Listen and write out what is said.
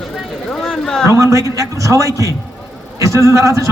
Roman ভাইকে, একদম সবাইকে, স্টেজে যারা আছে।